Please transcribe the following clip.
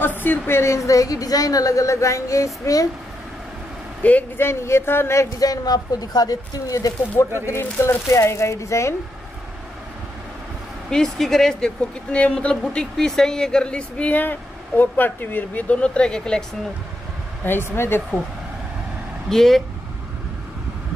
80 रुपये रेंज रहेगी। डिजाइन अलग अलग आएंगे इसमें। एक डिजाइन ये था, नेक्स्ट डिजाइन मैं आपको दिखा देती हूँ। ये देखो bottle green colour पे आएगा ये डिजाइन। पीस की ग्रेस देखो कितने, मतलब बुटीक पीस है ये, गर्लिश भी है और पार्टी वियर भी, दोनों तरह के कलेक्शन है इसमें। देखो ये।